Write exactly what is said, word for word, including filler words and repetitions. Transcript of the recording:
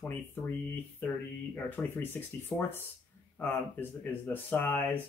twenty-three thirty or twenty-three sixty-fourths um, is, is the size.